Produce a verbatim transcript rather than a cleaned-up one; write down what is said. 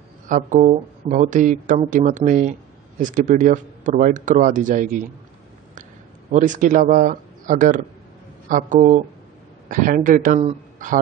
आपको बहुत ही कम कीमत में इसकी P D F provide करवा दी जाएगी। और इसके अलावा अगर आपको हैंड रिटन।